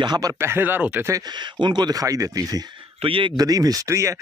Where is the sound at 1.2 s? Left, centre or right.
Right.